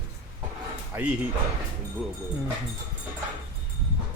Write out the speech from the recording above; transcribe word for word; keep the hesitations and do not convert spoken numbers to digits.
Ayi hi. Bru bo.